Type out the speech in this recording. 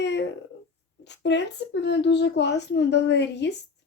В принципі, вони дуже класно дали ріст.